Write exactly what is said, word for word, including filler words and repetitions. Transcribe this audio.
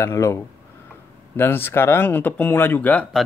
Dan low. Dan sekarang untuk pemula juga tadi.